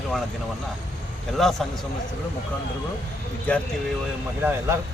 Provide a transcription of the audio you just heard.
ನಿರ್ವಹಣಾ ದಿನವನ್ನು ಎಲ್ಲ ಸಂಘ ಸಂಸ್ಥೆಗಳು, ಮುಖಂಡರುಗಳು, ವಿದ್ಯಾರ್ಥಿ, ಮಹಿಳಾ ಎಲ್ಲ.